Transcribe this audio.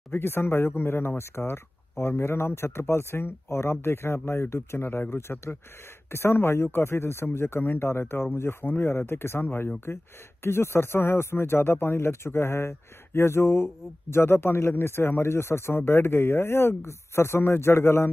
सभी किसान भाइयों को मेरा नमस्कार और मेरा नाम छत्रपाल सिंह और आप देख रहे हैं अपना YouTube channel agro छत्र। किसान भाइयों, काफ़ी दिन से मुझे कमेंट आ रहे थे और मुझे फ़ोन भी आ रहे थे किसान भाइयों के कि जो सरसों है उसमें ज़्यादा पानी लग चुका है या जो ज़्यादा पानी लगने से हमारी जो सरसों है बैठ गई है या सरसों में जड़ गलन।